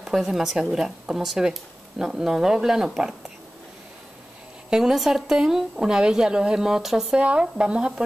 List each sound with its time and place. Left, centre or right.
0.0 s a woman's voice: centre
4.6 s a woman's voice: centre
7.2 s speech: right